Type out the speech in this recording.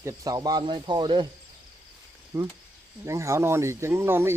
เก็บเสาบ้านไว้พ่อเด้อ หึยังหาวนอนอีกยังนอนไม่